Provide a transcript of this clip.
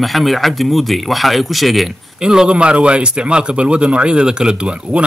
Maxamed Cabdi Muudey waxa ay ku sheegeen in looga maaro waayo isticmaalka balwadda noocyadeeda kala duwan uguna.